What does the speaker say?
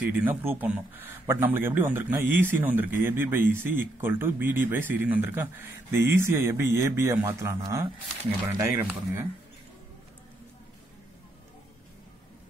சிடின்னு prove பண்ணணும். But நம்மளுக்கு எப்படி வந்திருக்குன்னா ஈசின்னு வந்திருக்கு. AB by EC equal to BD by சிடின்னு வந்திருக்கா. இந்த ஈசியை எப்படி ஏபியை மாற்றலாம்னா, இங்கே பாருங்க, டயக்ராம் பாருங்க.